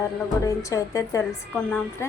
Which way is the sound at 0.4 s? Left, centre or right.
Centre.